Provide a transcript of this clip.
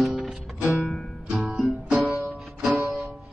(no speech)